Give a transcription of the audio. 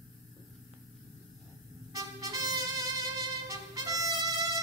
(no speech)